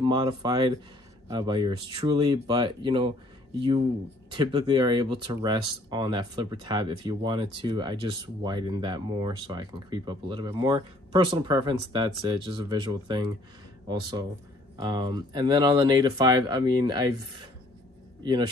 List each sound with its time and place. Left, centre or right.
0.0 s speech: centre